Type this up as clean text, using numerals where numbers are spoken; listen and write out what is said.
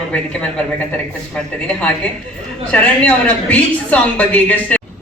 ವೇದಿಕೆ ಮೇಲೆ ಬರ್ಬೇಕಂತ ರಿಕ್ವೆಸ್ಟ್ ಮಾಡ್ತಾ ಇದ್ದೀನಿ. ಹಾಗೆ ಶರಣ್ಯ ಅವರ ಬೀಚ್ ಸಾಂಗ್ ಬಗ್ಗೆ ಈಗಷ್ಟೇ.